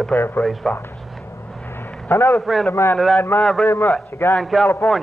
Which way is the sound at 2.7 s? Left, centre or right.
Left.